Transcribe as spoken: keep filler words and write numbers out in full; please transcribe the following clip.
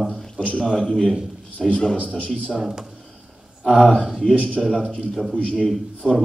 Otrzymała imię Stanisława Staszica, a jeszcze lat kilka później formalnie.